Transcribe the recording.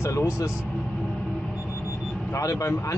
Da los ist. Gerade beim